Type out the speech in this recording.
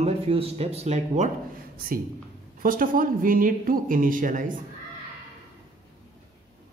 Few steps like what? See, first of all we need to initialize.